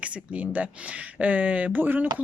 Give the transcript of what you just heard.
Eksikliğinde. Bu ürünü